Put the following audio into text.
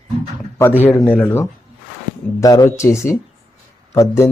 17 నెలలు. ధర వచ్చేసి 18.